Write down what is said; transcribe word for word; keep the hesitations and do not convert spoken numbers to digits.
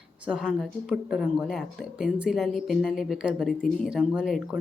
So ಹಾಗಾಗಿ ಪುಟ್ಟ ರಂಗೋಲಿ ಹಾಕಿದೆ. ಪೆನ್ಸಿಲಲ್ಲಿ, ಪೆನ್ನಲ್ಲಿ ಬೇಕಾದ್ರೆ ಬರಿತೀನಿ, ರಂಗೋಲಿ ಇಟ್ಕೊಂಡು.